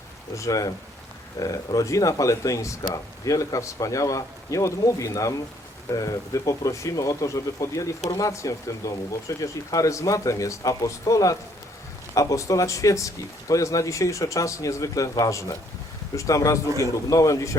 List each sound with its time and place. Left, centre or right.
0.3 s speech: left